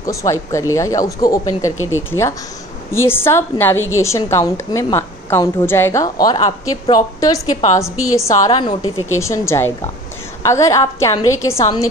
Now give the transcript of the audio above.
को स्वाइप कर लिया या उसको ओपन करके देख लिया, ये सब नेविगेशन काउंट में काउंट हो जाएगा और आपके प्रॉक्टर्स के पास भी ये सारा नोटिफिकेशन जाएगा। अगर आप कैमरे के सामने